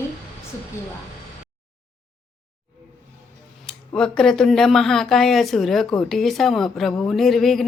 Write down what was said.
सुखी व्हा. वक्रतुंड महाकाय सूर्यकोटी समप्रभू निर्विघ्न.